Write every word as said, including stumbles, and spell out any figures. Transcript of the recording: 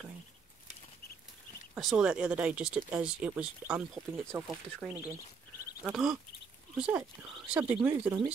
Screen. I saw that the other day just as it was unpopping itself off the screen again. And I thought, oh, what was that? Something moved and I missed.